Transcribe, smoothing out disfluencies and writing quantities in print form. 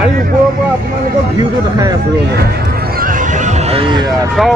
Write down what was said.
গাড়ীৰ ওপৰৰ পৰা আপোনালোকক ভিউটো দেখাই আছোঁ, ৰ'ব। এইয়া চাওক।